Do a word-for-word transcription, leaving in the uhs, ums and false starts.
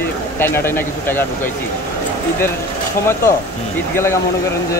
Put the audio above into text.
টাইনা টাইনা কিছু টাকা ঢুকাইছি। ঈদের সময় তো, ঈদ গেলে মনে করেন যে।